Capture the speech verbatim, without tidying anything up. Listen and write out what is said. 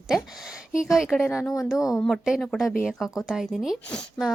ಈಗ ಈ ಕಡೆ ನಾನು ಒಂದು ಮೊಟ್ಟೆನೂ ಕೂಡ ಬೇಯಕ್ಕೆ ಹಾಕೋತಾ ಇದ್ದೀನಿ.